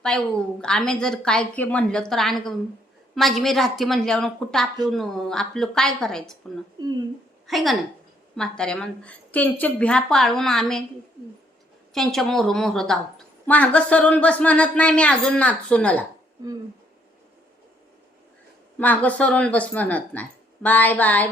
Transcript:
पाय आम्ही जर काय की म्हणलं तर आणि माझी मी राहते म्हणल्यावर कुठं आपलं आपलं काय करायचं पुन्हा? आहे का नाही? म्हाताऱ्या म्हण त्यांचे भ्या पाळून आम्ही त्यांच्या मोहर मोहर धावतो. मागं सरून बस म्हणत नाही मी अजून नाच सुनला. मागं सरून बस म्हणत नाही. Bye bye.